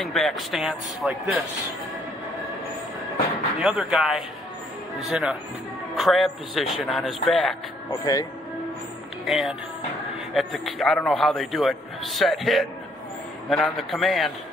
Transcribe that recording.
Back stance like this. The other guy is in a crab position on his back. Okay. And at the, I don't know how they do it, set, hit, and on the command.